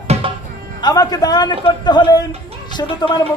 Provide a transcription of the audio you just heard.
আমাকে দান করতে হলে শুধু তোমার।